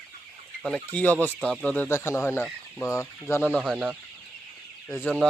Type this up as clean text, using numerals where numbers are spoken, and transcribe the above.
মানে কি অবস্থা আপনাদের দেখানো হয় না বা জানানো হয় না, এই জন্য।